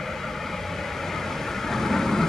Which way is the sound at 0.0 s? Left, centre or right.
Centre.